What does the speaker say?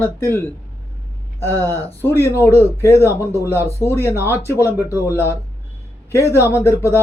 சூரியனோடு கேது அமர்ந்து உள்ளார். சூரியன் ஆட்சி பலம் பெற்று உள்ளார். கேது அமர்ந்திருப்பதால்.